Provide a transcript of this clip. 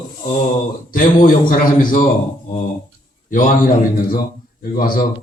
대모 역할을 하면서 여왕이라고 하면서 여기 와서.